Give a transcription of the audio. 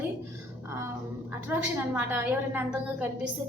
Attraction అనమాట. ఎవరైనా అందంగా కనిపిస్తే.